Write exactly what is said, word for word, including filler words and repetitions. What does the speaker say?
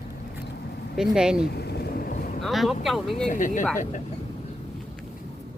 เป็นไดนี่ เอาหมกเจ้าไม่ไงหนีบาด